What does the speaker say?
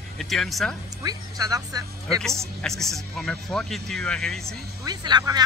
Et tu aimes ça? Oui, j'adore ça. C'est beau. Est-ce que c'est la première fois que tu arrives ici? Oui, c'est la première.